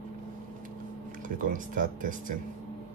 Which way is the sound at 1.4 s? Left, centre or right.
Right.